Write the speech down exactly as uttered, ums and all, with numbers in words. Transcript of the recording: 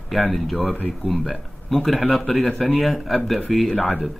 يعني الجواب هيكون باء. ممكن أحلها بطريقة ثانية، أبدأ في العدد.